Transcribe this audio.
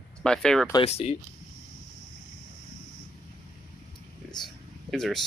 It's my favorite place to eat. These are